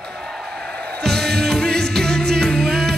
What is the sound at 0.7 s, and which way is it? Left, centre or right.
Music, left.